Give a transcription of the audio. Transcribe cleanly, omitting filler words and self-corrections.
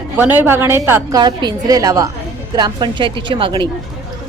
वनविभागाने तात्काळ पिंजरे लावा, ग्रामपंचायतीची मागणी.